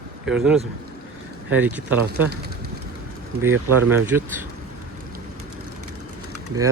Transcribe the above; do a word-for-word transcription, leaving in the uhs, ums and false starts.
Gördünüz mü? Her iki tarafta bıyıklar mevcut. Beyaz.